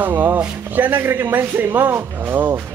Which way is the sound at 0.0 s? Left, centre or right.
Right.